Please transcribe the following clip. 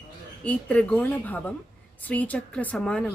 ഈ ത്രികോണഭാവം ശ്രീചക്ര സമാനമാണ്.